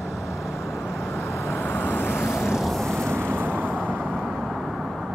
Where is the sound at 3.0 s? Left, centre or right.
Right.